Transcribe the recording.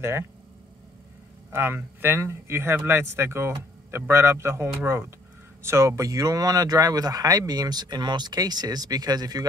There. Then you have lights that bright up the whole road. So, but you don't want to drive with the high beams in most cases, because if you